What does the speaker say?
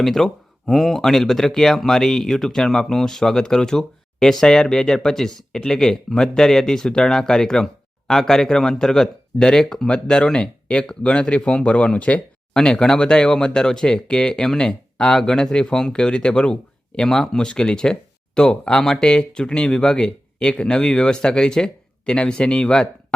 મિત્રો, હું અનિલ બદ્રકિયા મારી યુટ્યુબ ચેનલમાં આપનું સ્વાગત કરું છું. એસઆઈઆર 2025 એટલે કે મતદાર યાદી સુધારણા કાર્યક્રમ. આ કાર્યક્રમ અંતર્ગત દરેક મતદારોને એક ગણતરી ફોર્મ ભરવાનું છે અને ઘણા બધા એવા મતદારો છે કે એમને આ ગણતરી ફોર્મ કેવી રીતે ભરવું એમાં મુશ્કેલી છે. તો આ માટે ચૂંટણી વિભાગે એક નવી વ્યવસ્થા કરી છે, તેના વિશેની વાત.